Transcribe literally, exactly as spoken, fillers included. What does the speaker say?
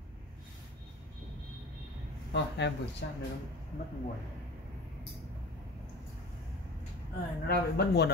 Thôi em vừa chạm nó mất nguồn. À, nó đang bị mất nguồn.